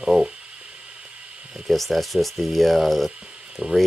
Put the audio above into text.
Oh, I guess that's just the